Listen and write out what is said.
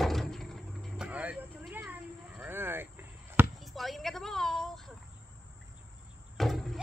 All right. Do it to him again. All right. He's probably gonna get the ball.